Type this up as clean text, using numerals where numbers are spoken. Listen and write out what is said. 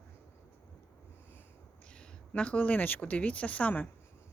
На хвилиночку, дивіться саме.